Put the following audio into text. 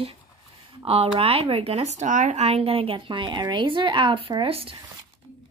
Alright, we're gonna start. I'm gonna get my eraser out first.